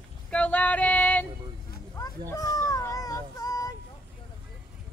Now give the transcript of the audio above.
Go Loudon! Yes.